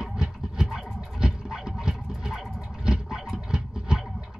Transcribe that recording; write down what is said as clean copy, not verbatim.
(no speech)